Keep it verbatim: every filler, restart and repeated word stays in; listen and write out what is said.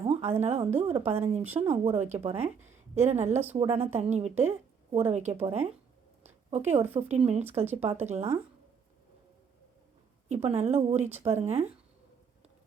அதனால் வந்து ஒரு பதினஞ்சு நிமிஷம் நான் ஊற வைக்க போகிறேன். இதில் நல்லா சூடான தண்ணி விட்டு ஊற வைக்க போகிறேன். ஓகே, ஒரு ஃபிஃப்டீன் மினிட்ஸ் கழித்து பார்த்துக்கலாம். இப்போ நல்லா ஊறிச்சு பாருங்கள்.